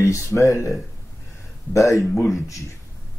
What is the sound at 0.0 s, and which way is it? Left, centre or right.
Speech, left.